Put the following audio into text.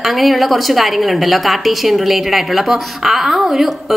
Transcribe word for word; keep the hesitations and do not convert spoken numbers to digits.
അങ്ങനെയുള്ള കുറച്ച് കാര്യങ്ങളുണ്ടല്ലോ Cartesian related ആയിട്ടുള്ള. അപ്പോൾ ആ ഒരു.